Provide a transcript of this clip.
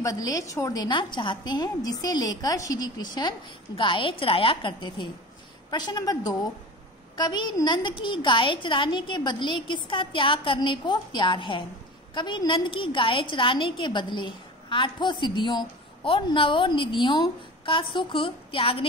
बदले छोड़ देना चाहते हैं, जिसे लेकर श्री कृष्ण गाय चराया करते थे। प्रश्न नंबर 2, कवि नंद की गाय चराने के बदले किसका त्याग करने को तैयार है? कवि नंद की गाय चराने के बदले आठों सिद्धियों और नवों निधियों का सुख त्यागने।